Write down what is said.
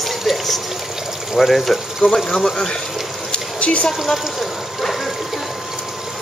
The best. What is it? ごめん、ごめん。小さくなったじゃない。